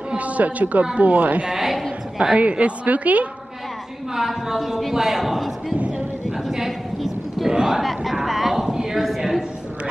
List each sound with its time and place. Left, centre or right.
0.1 s a sound: right
0.9 s a woman's voice: right
1.5 s a woman's voice: centre
2.3 s a woman's voice: right
4.1 s a man's voice: centre
6.3 s a sound: centre